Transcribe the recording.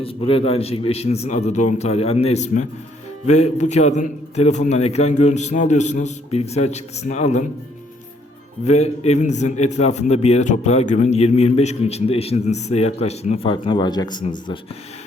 Buraya da aynı şekilde eşinizin adı, doğum tarihi, anne ismi ve bu kağıdın telefondan ekran görüntüsünü alıyorsunuz. Bilgisayar çıktısını alın ve evinizin etrafında bir yere toprağa gömün. 20-25 gün içinde eşinizin size yaklaştığının farkına varacaksınızdır.